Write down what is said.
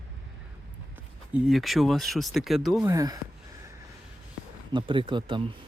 І якщо у вас щось таке довге, наприклад, там.